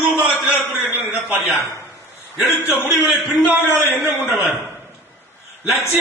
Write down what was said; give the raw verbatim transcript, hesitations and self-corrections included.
ரூபாக திகழக்கூடிய எடப்பாடியார் எடுத்த முடிவுகளை பின்வாங்காத எண்ணம் கொண்டவர். லட்சிய.